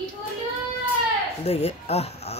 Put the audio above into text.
देखिए, आहा।